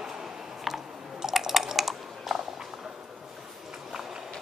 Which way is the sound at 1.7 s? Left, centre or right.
Centre.